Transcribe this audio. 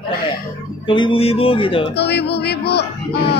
Ke wibu-wibu gitu. Ke wibu-wibu.